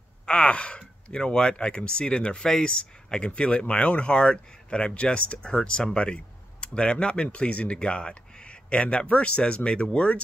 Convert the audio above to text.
You know what? I can see it in their face. I can feel it in my own heart that I've just hurt somebody, that I've not been pleasing to God. And that verse says, may the words